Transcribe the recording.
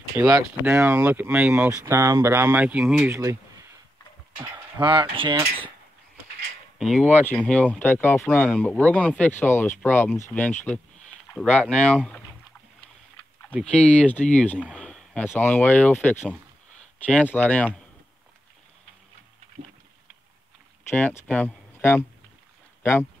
He likes to down and look at me most of the time, but I make him usually. All right, Chance. And you watch him, he'll take off running. But we're going to fix all those problems eventually. But right now, the key is to use him. That's the only way he'll fix them. Chance, lie down. Chance, come, come, come.